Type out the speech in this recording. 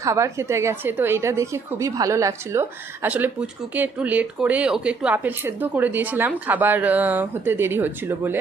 খাবার খেতে গেছে, তো এটা দেখে খুবই ভালো লাগছিল। আসলে পুচকুকে একটু লেট করে ওকে একটু আপেল সেদ্ধ করে দিয়েছিলাম, খাবার হতে দেরি হচ্ছিল বলে।